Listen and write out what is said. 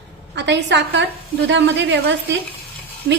आता ही साखर दुधामध्ये व्यवस्थित मिक्स.